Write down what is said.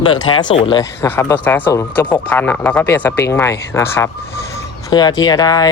เบิกแท้ศูนย์เลยนะครับ เบิกแท้ศูนย์เกือบ6,000อ่ะแล้วก็เปลี่ยนสปริงใหม่นะครับ เพื่อที่จะได้